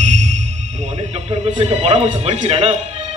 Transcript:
ମୁଁ ଅନେକ ଡକ୍ଟରଙ୍କ ସହିତ ପରାମର୍ଶ କରିଛି ରାଣା।